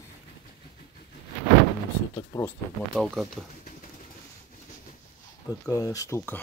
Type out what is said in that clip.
Не все так просто. Моталка-то такая штука.